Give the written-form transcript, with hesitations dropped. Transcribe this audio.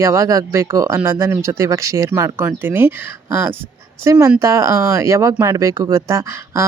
ಯಾವಾಗ ಆಗಬೇಕು ಅನ್ನೋದನ್ನ ನಿಮ್ಮ ಜೊತೆ ಇವಾಗ ಶೇರ್ ಮಾಡ್ಕೊತೀನಿ. ಸೀಮಂತ ಯಾವಾಗ ಮಾಡಬೇಕು ಗೊತ್ತಾ?